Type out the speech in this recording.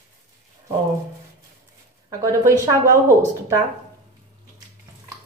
Ó. Agora eu vou enxaguar o rosto, tá?